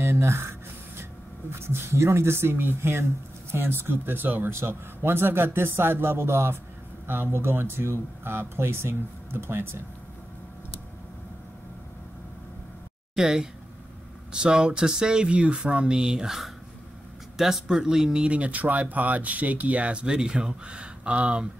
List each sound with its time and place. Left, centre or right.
0.0 s a sound: right
1.5 s speech: right
13.1 s speech: centre